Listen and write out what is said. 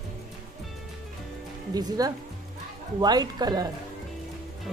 This is a white color.